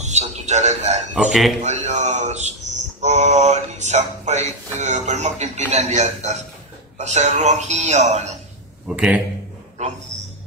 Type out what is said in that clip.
Satu cadangan supaya ni sampai ke apa nama pimpinan di atas pasal Rohingya ni. Okey.